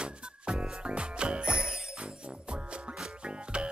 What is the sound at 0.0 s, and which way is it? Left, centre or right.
Music, right.